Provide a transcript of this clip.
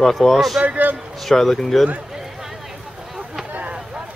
Brock Walsh, stride looking good.